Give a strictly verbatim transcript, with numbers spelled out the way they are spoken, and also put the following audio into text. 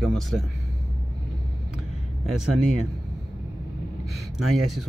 का मसला है, ऐसा नहीं है, ना ही ऐसी।